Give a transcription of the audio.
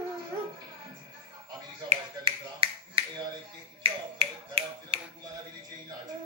Amerika Başkanı Trump, 3 eyalette 2 haftalık karantina uygulanabileceğini açıkladı.